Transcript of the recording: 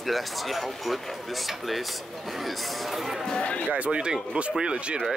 Let's see how good this place is. Guys, what do you think? Looks pretty legit, right?